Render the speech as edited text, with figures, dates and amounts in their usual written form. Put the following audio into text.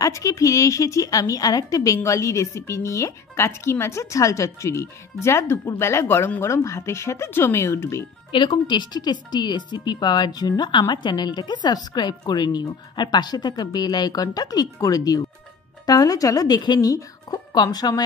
আজকে ফিরে এসেছি আমি আর একটা বেঙ্গলি রেসিপি নিয়ে, কাচকি মাছের ঝাল চচ্চড়ি, যা দুপুরবেলা গরম গরম ভাতের সাথে জমে উঠবে। এরকম tasty tasty recipe পাওয়ার জন্য আমার চ্যানেলটাকে সাবস্ক্রাইব করে নিও আর পাশে থাকা বেল আইকনটা ক্লিক করে দিও। তাহলে চলো দেখে নিই খুব কম সময়।